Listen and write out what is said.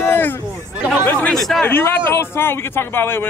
Listen, if you rap the whole song, we can talk about it later.